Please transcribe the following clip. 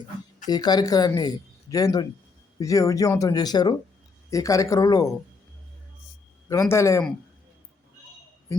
ఈ కార్యక్రమాన్ని విజయవంతం చేశారు. ఈ కార్యక్రమంలో గ్రంథాలయం.